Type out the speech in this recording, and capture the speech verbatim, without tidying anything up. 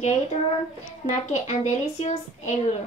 Gator, make and delicious egg.